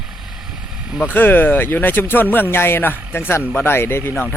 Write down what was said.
บ่คืออยู่ในชุมชนเมืองใหญ่เนาะ จั่งซั้นบ่ได้เด้พี่น้อง ท